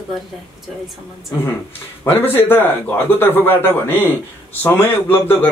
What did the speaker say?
गरिरहेको छु अहिलेसम्म चाहिँ। भनेपछि यता घरको तर्फबाट भने समय उपलब्ध।